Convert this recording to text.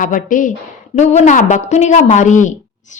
కాబట్టి నువ్వు నా భక్తునిగా మారి.